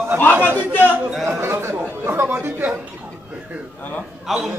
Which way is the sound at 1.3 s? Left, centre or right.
Right.